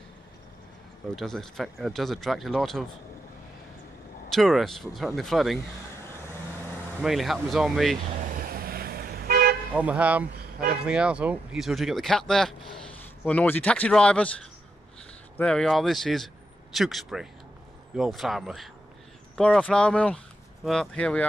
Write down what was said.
Though it does attract a lot of tourists, but certainly the flooding mainly happens on the ham and everything else. Oh, he's hooting at the cat there. Well, noisy taxi drivers. There we are. This is Tewkesbury, the old flour mill. Borough Flour Mill. Well, here we are.